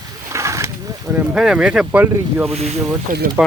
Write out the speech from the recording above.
અને હે ને હેઠે પલરી ગયું આ બધું જે વરસાદનું પાણી.